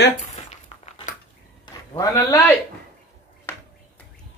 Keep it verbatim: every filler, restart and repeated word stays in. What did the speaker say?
Subhanallah.